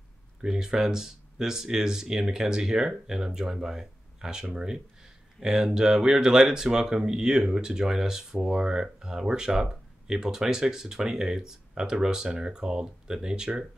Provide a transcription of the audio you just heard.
Greetings, friends. This is Ian McKenzie here, and I'm joined by Asha Marie. And we are delighted to welcome you to join us for a workshop April 26th to 28th at the Rose Center called The Nature